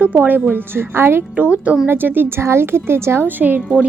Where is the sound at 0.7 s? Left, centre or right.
Right.